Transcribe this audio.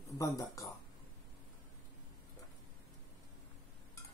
バンダッカ。